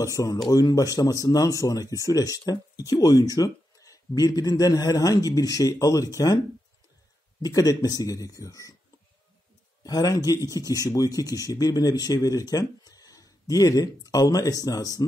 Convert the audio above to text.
Sonra oyunun başlamasından sonraki süreçte iki oyuncu birbirinden herhangi bir şey alırken dikkat etmesi gerekiyor. Herhangi iki kişi, bu iki kişi birbirine bir şey verirken diğeri alma esnasında.